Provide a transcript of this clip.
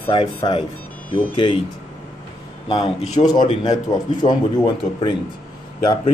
55. You okay it. Now it shows all the networks. Which one would you want to print? You are